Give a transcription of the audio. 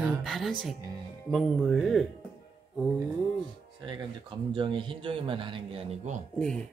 파란색 예. 먹물. 오. 서예가 이제 검정이 흰종이만 하는 게 아니고 네.